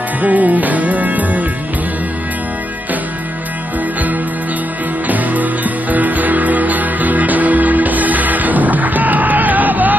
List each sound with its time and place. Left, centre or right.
0.2 s music: right
5.0 s music: right